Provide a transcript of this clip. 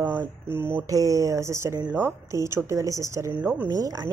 मोठे sister in law, ती छोटीवाली sister in law, मी आणि.